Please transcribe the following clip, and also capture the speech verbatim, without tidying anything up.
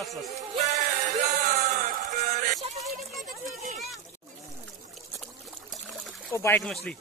ओ white मछली।